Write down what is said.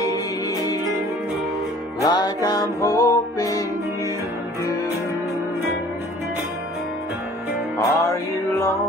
Like I'm hoping you do. Are you lonely?